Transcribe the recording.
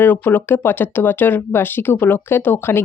উপলক্ষে, 75 বছর বার্ষিকী উপলক্ষে। তো ওখানে।